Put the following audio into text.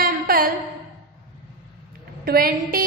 Example 20.